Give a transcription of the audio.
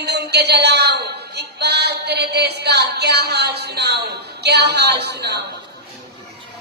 गंदुम के जलाऊं, इकबाल तेरे देश का क्या हाल सुनाऊं, क्या हाल सुनाऊं।